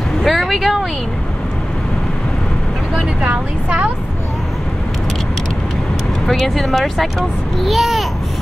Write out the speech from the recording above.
Where are we going? Are we going to Dolly's house? Yeah. Are we going to see the motorcycles? Yes.